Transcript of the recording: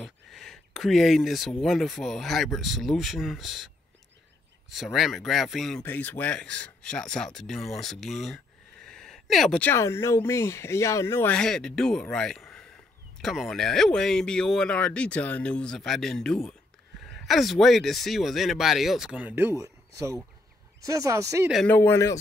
Creating this wonderful hybrid solutions, ceramic graphene paste wax. Shouts out to them once again. Now, but y'all know me, and y'all know I had to do it right. Come on now, it wouldn't be O&R Detailing News if I didn't do it. I just waited to see was anybody else gonna do it. So, since I see that no one else